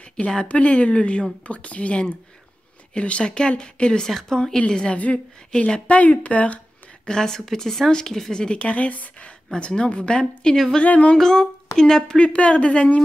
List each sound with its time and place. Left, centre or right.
0.5 s speech: left
4.9 s speech: left
5.5 s speech: left
5.9 s speech: left
7.1 s speech: centre
8.3 s speech: left
8.7 s speech: left
9.5 s speech: left
10.5 s speech: centre
10.8 s speech: left
11.1 s speech: centre
12.2 s speech: left